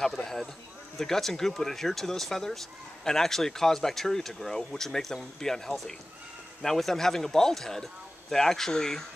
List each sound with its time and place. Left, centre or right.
0.0 s speech: centre